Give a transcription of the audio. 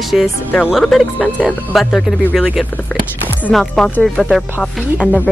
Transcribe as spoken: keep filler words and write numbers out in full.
Delicious. They're a little bit expensive, but they're gonna be really good for the fridge. This is not sponsored, but they're Poppi and they're